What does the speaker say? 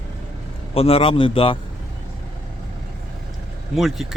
Панорамний дах. Мультикермо.